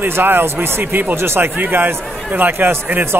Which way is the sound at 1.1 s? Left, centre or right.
Right.